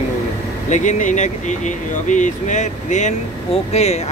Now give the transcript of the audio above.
लेकिन इन्हें अभी इसमें ट्रेन ओके।